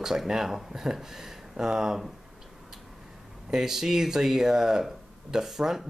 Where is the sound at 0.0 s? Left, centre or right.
Centre.